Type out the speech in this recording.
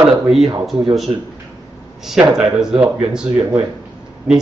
的唯一好处就是下载的时候原汁原味。你。